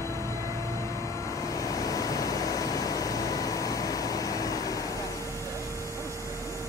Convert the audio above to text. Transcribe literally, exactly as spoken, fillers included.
(no speech)